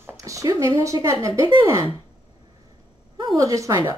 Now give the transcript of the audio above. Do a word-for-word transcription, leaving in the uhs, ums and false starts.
Shoot, maybe I should have gotten it bigger then. Well, we'll just find out.